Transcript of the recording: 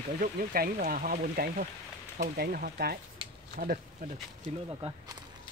Có rụng những cánh và hoa bốn cánh thôi. Hoa bốn cánh là hoa cái, hoa đực, xin lỗi bà con.